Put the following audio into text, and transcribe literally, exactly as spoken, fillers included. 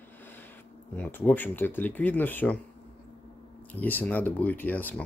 Вот. В общем-то, это ликвидно все. Если надо будет, я смогу.